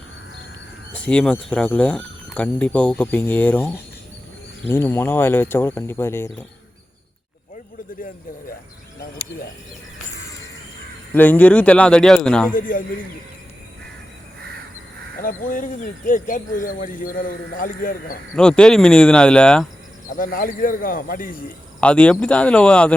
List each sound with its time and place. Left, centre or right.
0.9 s speech: centre
4.7 s speech: centre
11.1 s speech: centre
12.5 s speech: left
15.2 s speech: left
18.3 s speech: centre
20.1 s speech: left
21.8 s speech: centre